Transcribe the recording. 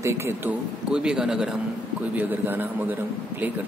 देखें तो कोई भी गाना हम प्ले करते।